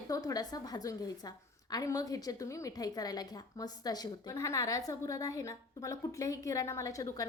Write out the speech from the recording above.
तो थोडासा भाजून घ्यायचा आणि मग ह्याचे तुम्ही मिठाई करायला घ्या, मस्त अशी होते. पण हा नारळाचा बुरादा आहे ना, तुम्हाला कुठल्याही किराणा मालाच्या दुकानात.